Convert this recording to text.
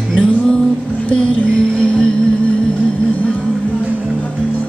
No better.